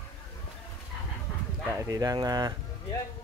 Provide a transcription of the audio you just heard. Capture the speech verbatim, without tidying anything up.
Tại thì đang.